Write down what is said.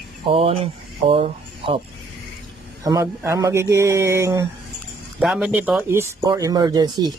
On or off. Ang magiging gamit nito is for emergency.